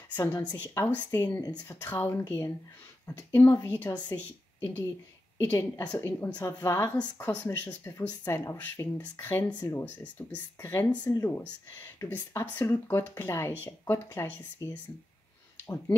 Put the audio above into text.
Sondern sich ausdehnen, ins Vertrauen gehen und immer wieder sich in unser wahres kosmisches Bewusstsein aufschwingen, das grenzenlos ist. Du bist grenzenlos. Du bist absolut gottgleich, gottgleiches Wesen. Und